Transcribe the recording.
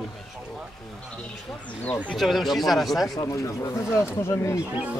I co, będą szli zaraz, tak? No zaraz możemy iść.